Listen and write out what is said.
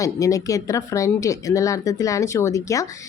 നിനക്ക് എത്ര ഫ്രണ്ട് എന്നുള്ള അർത്ഥത്തിലാണ് ചോദിക്കുക.